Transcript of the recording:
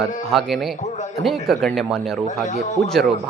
ಹಾಗೆಯೇ ಅನೇಕ ಗಣ್ಯಮಾನ್ಯರು ಹಾಗೆ ಪೂಜ್ಯರು.